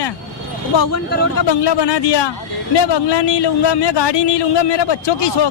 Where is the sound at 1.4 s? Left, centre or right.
Left.